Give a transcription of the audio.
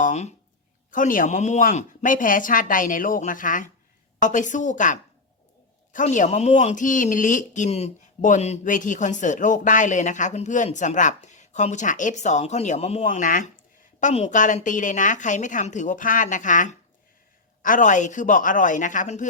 ข้าวเหนียวมะม่วงไม่แพ้ชาติใดในโลกนะคะ เอาไปสู้กับ ข้าวเหนียวมะม่วงที่มิลลิกินบนเวทีคอนเสิร์ตโลกได้เลยนะคะเพื่อนๆสำหรับคอมบูชา F2 ข้าวเหนียวมะม่วงนะ ป้าหมูการันตีเลยนะ ใครไม่ทำถือว่าพลาดนะคะ อร่อยคือบอกอร่อยนะคะเพื่อนๆ